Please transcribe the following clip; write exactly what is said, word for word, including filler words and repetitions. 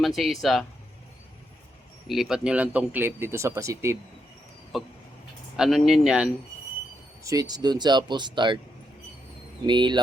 Naman sa isa, ilipat nyo lang tong clip dito sa positive. Pag ano nyo yan, switch dun sa push start, may.